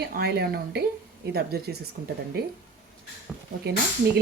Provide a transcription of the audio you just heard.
Oil ఏమైనా ఉంటే ఇది అబ్జర్వ్ చేసేసుకుంటుందండి. ఓకేనా? మిగిలిన.